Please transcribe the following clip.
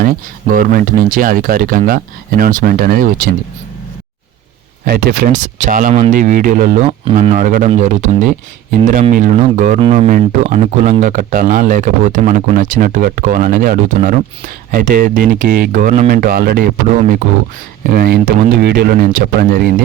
అని గవర్నమెంట్ నుంచి అధికారికంగా అనౌన్స్మెంట్ అనేది వచ్చింది. అయితే ఫ్రెండ్స్, చాలామంది వీడియోలలో నన్ను అడగడం జరుగుతుంది, ఇందిరమ్మ ఇల్లును గవర్నమెంట్ అనుకూలంగా కట్టాలనా లేకపోతే మనకు నచ్చినట్టు కట్టుకోవాలనేది అడుగుతున్నారు. అయితే దీనికి గవర్నమెంట్ ఆల్రెడీ ఎప్పుడో మీకు ఇంతకుముందు వీడియోలో నేను చెప్పడం జరిగింది.